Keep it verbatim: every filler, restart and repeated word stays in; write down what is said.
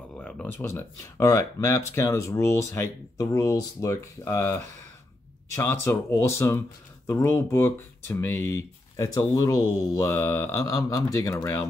Loud noise, wasn't it? All right, maps, counters, rules. Hey, the rules, look, uh, charts are awesome. The rule book, to me, it's a little, uh, I'm, I'm, I'm digging around.